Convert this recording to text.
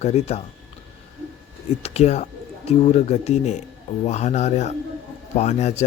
करिता इतक्या तीव्र गतीने वाहणाऱ्या पाण्याच्या.